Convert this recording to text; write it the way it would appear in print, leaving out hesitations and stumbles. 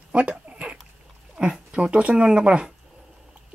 また。うん、今日お父さんなんだから。